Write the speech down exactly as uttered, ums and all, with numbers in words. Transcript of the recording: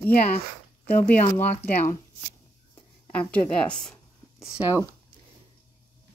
Yeah, they'll be on lockdown after this. So.